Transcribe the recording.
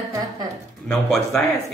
Não pode usar essa.